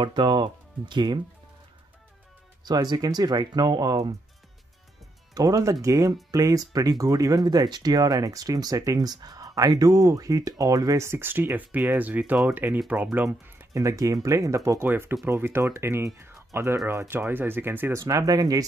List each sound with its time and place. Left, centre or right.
0.0 s speech: right
2.6 s speech: right
5.3 s speech: right
11.1 s speech: right
13.7 s speech: right
14.9 s speech: right
18.0 s speech: right